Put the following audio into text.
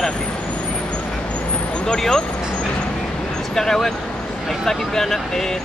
Ondorioz, liskar hauek aitzakipean.